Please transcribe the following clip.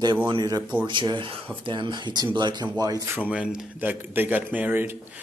They wanted a portrait of them. It's in black and white from when they got married.